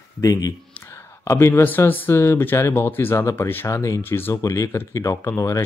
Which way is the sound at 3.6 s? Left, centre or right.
Left.